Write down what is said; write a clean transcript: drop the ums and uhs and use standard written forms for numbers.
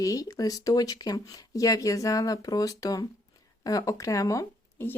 Листочки я в'язала просто окремо.